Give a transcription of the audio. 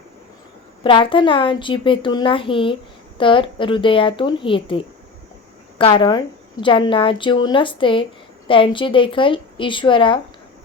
प्रार्थना जिभेतून नाही तर हृदयातून येते. कारण ज्यांना जीव नसते त्यांची देखील ईश्वरा.